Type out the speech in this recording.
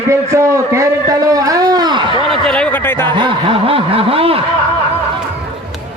తెలుసు కేరింతలు. ఫోన్ వచ్చే లైవ్ కట్ అవుతా. ఆహాహాహాహా.